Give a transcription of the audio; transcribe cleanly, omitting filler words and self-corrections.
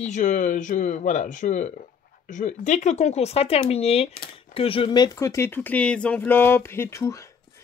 Voilà, dès que le concours sera terminé, que je mets de côté toutes les enveloppes et tout.